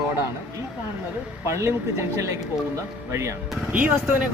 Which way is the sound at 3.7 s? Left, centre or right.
Centre.